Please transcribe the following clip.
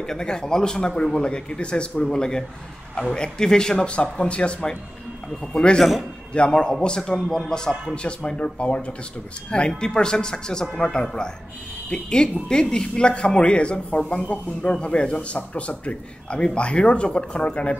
কেনেকৈ সমালোচনা কৰিব লাগে, ক্ৰিটিচাইজ কৰিব লাগে আৰু activation of ছাবকনচিয়াছ mind. আমি সকলোৱে জানো যে আমাৰ অৱচেতন মন বা ছাবকনচিয়াছ মাইণ্ডৰ পাৱাৰ যথেষ্ট বেছি। 90% ছাকচেছ আপোনাৰ তাৰ পৰা আহে। এই গোটেই দিশবিলাক সামৰি এজন সৰ্বাংগ সুন্দৰভাৱে এজন ছাত্ৰ ছাত্ৰীক আমি বাহিৰৰ জগতখনৰ কাৰণে।